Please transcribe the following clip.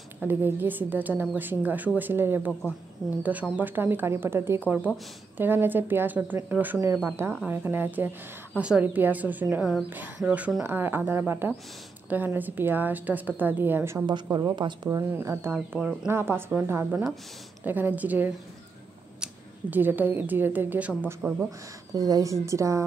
ꯑꯗꯨꯗꯒꯤ ꯁꯤꯗ ꯆꯅꯝꯒ ꯁꯤꯡꯒ ꯑꯁꯨꯕꯁꯤ ꯂꯩꯔꯦꯕꯀꯣ। তো সম্বাসটা আমি কারি পাতা দিয়ে করব। তো এখানে আছে পেঁয়াজ রসুনের বাটা, আর এখানে আছে সরি পেঁয়াজ রসুন আর আদার বাটা। তো এখানে আছে পেঁয়াজ তেজপাতা দিয়ে আমি সম্বাস করবো, পাঁচফোড়ন, তারপর না পাঁচফোড়ন ঢালবো না। তো এখানে জিরেতে দিয়ে সম্বাস করবো। তো জিরা।